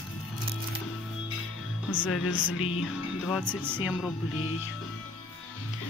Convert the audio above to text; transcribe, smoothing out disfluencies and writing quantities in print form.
Завезли 27 рублей.